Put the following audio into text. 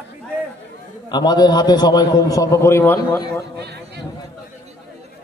আমাদের হাতে সময় খুব স্বল্প পরিমাণ।